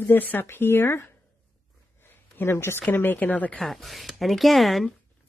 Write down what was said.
This up here, and I'm just going to make another cut. And again,